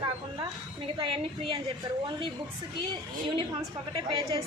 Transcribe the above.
కాకుండా మిగతా అన్ని ఫ్రీ అని చెప్పారు. ఓన్లీ బుక్స్కి, యూనిఫామ్స్కి ఒకటే పే చేసి.